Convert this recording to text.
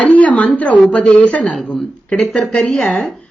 அரிய மந்திர உபதேச நல்கும், கிடைத்தற்கரிய.